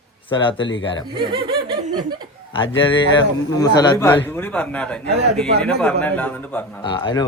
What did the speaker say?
സ്വലാത്തുൽ അജ സ്വലാത്ത്. അതിന്.